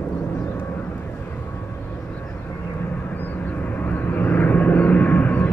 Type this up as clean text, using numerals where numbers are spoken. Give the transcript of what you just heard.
(no speech)